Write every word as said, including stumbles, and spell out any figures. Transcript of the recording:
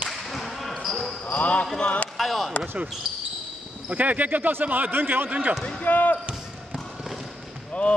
Ah, kom aan. Ion. Oké, kijk, kijk, kijk, zeg maar, dunken, dunken. Dunken.